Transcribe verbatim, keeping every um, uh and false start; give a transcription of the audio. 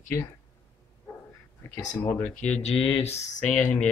Aqui, aqui esse módulo aqui é de cem R M.